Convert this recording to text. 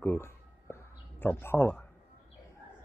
狗长胖了。